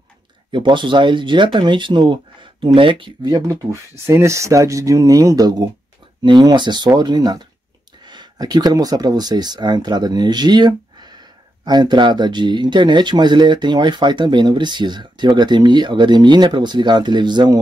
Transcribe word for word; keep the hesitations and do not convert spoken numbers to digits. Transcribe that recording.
Eu posso usar ele diretamente no, no Mac via Bluetooth, sem necessidade de nenhum dongle, nenhum acessório, nem nada. Aqui eu quero mostrar para vocês a entrada de energia, a entrada de internet, mas ele tem Wi-Fi também, não precisa. Tem o H D M I, H D M I, né, para você ligar na televisão.